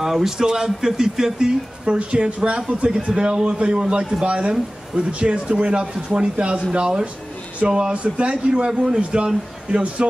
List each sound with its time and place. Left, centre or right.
0.0 s speech: centre